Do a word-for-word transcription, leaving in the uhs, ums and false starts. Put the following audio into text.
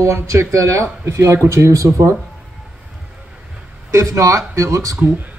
Want to check that out if you like what you hear so far. If not, it looks cool.